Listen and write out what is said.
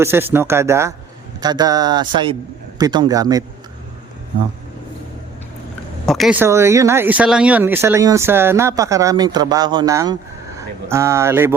Uses, no, kada side, pitong gamit, no? Okay, so yun ha, isa lang yun. Isa lang yun sa napakaraming trabaho ng labor.